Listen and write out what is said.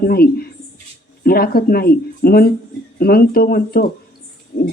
नाही. मग तो म्हणतो.